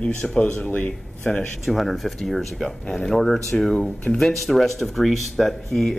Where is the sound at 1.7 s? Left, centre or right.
Centre.